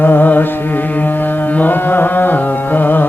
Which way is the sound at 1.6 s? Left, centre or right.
Left.